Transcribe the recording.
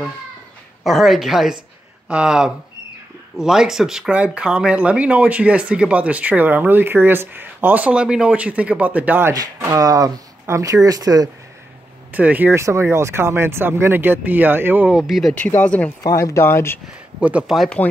All right, guys. Like, subscribe, comment. Let me know what you guys think about this trailer. I'm really curious. Also, let me know what you think about the Dodge. I'm curious to hear some of y'all's comments. I'm going to get the, it will be the 2005 Dodge with the 5.